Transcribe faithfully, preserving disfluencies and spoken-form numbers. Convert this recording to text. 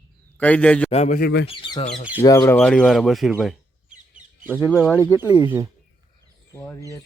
કહી દેજો. હા બશીરભાઈ, જો આપણા વાડીવાળા બશીરભાઈ. બશીરભાઈ, વાડી કેટલી છે? વાડી.